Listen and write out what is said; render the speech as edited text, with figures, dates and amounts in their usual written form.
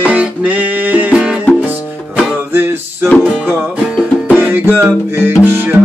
Greatness of this so-called bigger picture.